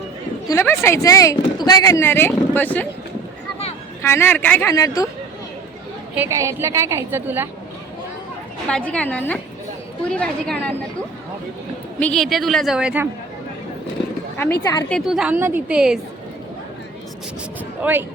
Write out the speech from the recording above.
तुला बसायचंय? तू काय करणार आहे बसून? खाणार? काय खाणार तू? हे काय, यातलं काय खायचं तुला? भाजी खाणार ना? पुरी भाजी खाणार ना तू? मी घेते तुला जवळ, थांब. आम्ही चारते, तू थांब ना तिथेच. ओय.